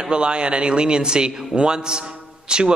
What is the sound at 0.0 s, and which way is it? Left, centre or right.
A man's voice, right.